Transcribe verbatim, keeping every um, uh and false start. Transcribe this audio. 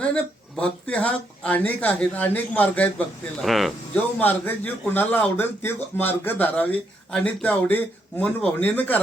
नाही नाही, भक्ती हा अनेक आहेत, अनेक मार्ग आहेत भक्तीला. हं. जो मार्ग जे कुणाला आवडेल ते मार्ग धरावे आणि त्या आवडी मनभावनेनं करावे.